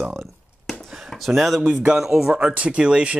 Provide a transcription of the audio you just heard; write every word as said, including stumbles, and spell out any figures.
Solid. So now that we've gone over articulation,